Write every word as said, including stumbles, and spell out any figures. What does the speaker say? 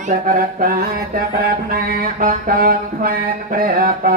រក្សាจะប្រាថ្នាបងកងខ្វានព្រះ។